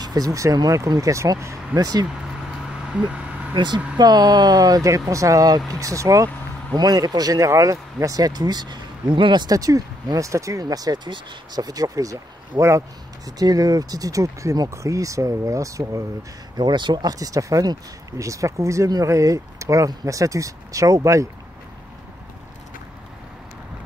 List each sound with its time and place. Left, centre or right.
0.0 s speech: right
1.8 s speech: right
3.5 s speech: right
4.0 s speech: right
9.5 s speech: right
10.6 s speech: right
16.5 s speech: right